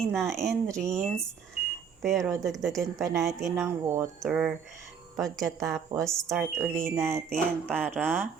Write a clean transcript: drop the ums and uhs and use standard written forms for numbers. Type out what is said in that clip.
Na and rinse. Pero dagdagan pa natin ng water. Pagkatapos, start uli natin para